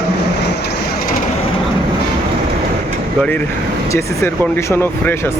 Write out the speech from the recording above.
গাড়ির চেসিসের কন্ডিশনও ফ্রেশ আছে।